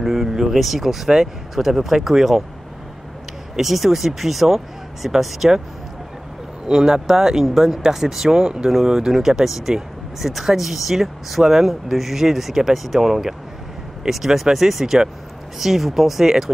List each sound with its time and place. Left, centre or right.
0.0 s vehicle: centre
0.3 s speech: centre
3.5 s speech: centre
6.7 s speech: centre